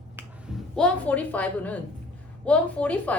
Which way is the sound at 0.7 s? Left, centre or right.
Centre.